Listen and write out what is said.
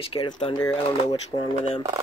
Scared of thunder. I don't know what's wrong with him.